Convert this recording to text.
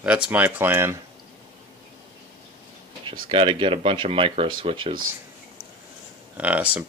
That's my plan. Just got to get a bunch of microswitches. Some